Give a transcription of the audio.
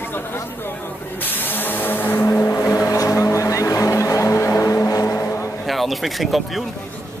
Ja, anders ben ik geen kampioen.